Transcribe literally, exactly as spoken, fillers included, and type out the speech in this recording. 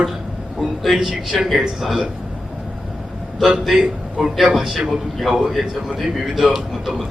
कोणतंही शिक्षण घ्यायचं झालं तर ते कोणत्या भाषेमधून घ्यावं याच्यामध्ये विविध मतं.